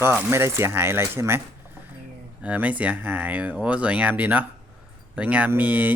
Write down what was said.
ก็ไม่ได้เสียหายอะไรใช่ไหม เออไม่เสียหาย โอ้สวยงามดีเนาะ สวยงามมี